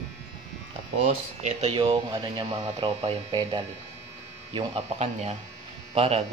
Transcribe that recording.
Tapos, ito yung ano niya mga tropa, yung pedal. Yung apakan niya para